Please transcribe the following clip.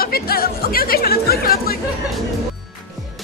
En fait, ok, je fais le truc, je fais le truc.